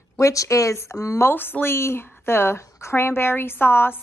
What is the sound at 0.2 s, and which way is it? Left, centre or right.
Speech, left.